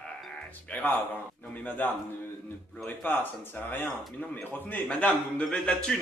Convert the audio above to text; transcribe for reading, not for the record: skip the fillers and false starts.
C'est bien grave, hein. Non mais madame, ne pleurez pas, ça ne sert à rien. Mais non mais revenez, madame, vous me devez de la thune.